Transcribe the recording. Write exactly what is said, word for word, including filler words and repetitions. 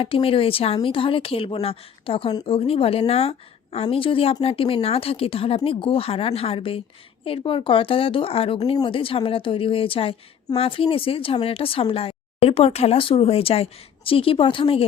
টিমে রয়েছে, আমি তাহলে খেলবো না। তখন অগ্নি বলে, না, আমি যদি আপনার টিমে না থাকি তাহলে আপনি গো হারান হারবেন। এরপর কর্তা দাদু আর অগ্নির মধ্যে ঝামেলা তৈরি হয়ে যায়। মাফিন এসে ঝামেলাটা সামলায়। এরপর খেলা শুরু হয়ে যায়। চিকি প্রথমে।